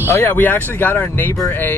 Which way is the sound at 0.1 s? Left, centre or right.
Left.